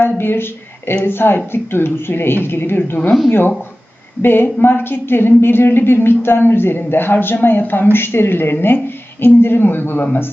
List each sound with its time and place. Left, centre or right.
0.0 s a woman's voice: left